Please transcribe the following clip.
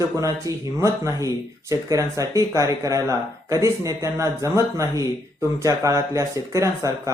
कुणाची हिंमत नाही. शेतकऱ्यांसाठी कार्य करायला कधीच नेत्यांना जमत नाही. तुमच्या काळातल्या शेतकऱ्यांसारखा.